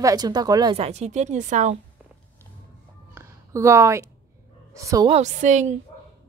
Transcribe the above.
Vậy chúng ta có lời giải chi tiết như sau. Gọi số học sinh.